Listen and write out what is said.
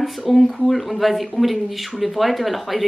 Ganz uncool und weil sie unbedingt in die Schule wollte, weil auch ihre